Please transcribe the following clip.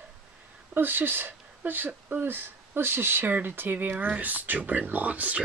Let's just share the TV, alright? You stupid monster.